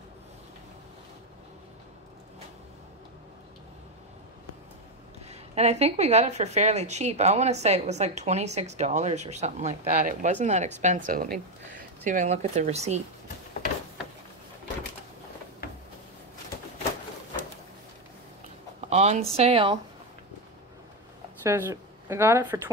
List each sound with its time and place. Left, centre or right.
5.3 s a woman's voice: right
18.9 s a woman's voice: right
21.4 s speech: centre